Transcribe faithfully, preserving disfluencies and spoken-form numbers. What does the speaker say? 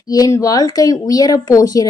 என் வாழ்க்கை உயரப் போகிறது.